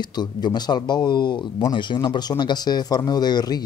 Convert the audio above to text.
Yo me he salvado, bueno, yo soy una persona que hace farmeo de guerrilla.